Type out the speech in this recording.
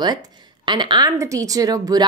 And I'm the teacher of Bura.